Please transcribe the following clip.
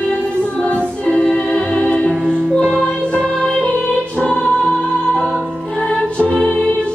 Christmas Day, one tiny child can change.